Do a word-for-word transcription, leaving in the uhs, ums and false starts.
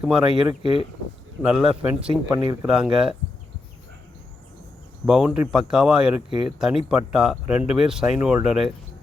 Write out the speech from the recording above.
மரம் இருக்குது. நல்ல ஃபென்சிங் பண்ணியிருக்கிறாங்க. பவுண்ட்ரி பக்காவாக இருக்குது. தனிப்பட்டா, ரெண்டு பேர் சைன் ஹோல்டரு.